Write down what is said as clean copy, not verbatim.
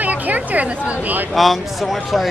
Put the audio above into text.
Your character in this movie? So I play